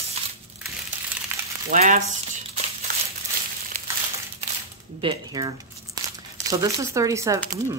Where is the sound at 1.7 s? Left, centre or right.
Right.